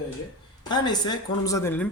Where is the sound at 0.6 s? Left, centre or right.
Centre.